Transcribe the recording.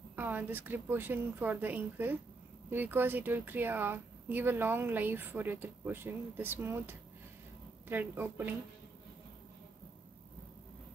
This grip portion for the inkfill, because it will give a long life for your thread portion with a smooth thread opening.